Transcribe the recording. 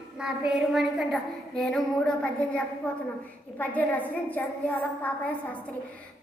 నా పేరు మణికంఠ. నేను మూడో పద్యం చెప్పబోతున్నాను. ఈ పద్యం రచించిన జంధ్యాల పాపయ్య శాస్త్రి.